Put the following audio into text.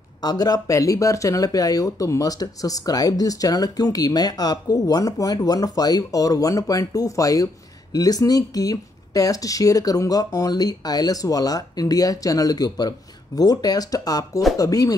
अगर आप पहली बार चैनल पे आए हो तो must subscribe this channel, क्योंकि मैं आपको 1.15 और 1.25 लिसनिंग की टेस्ट शेयर करूंगा ओनली IELTS वाला इंडिया चैनल के ऊपर। वो टेस्ट आपको तभी।